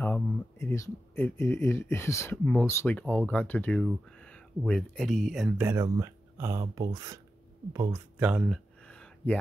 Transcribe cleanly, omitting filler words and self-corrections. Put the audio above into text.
It is mostly all got to do with Eddie and Venom, both done.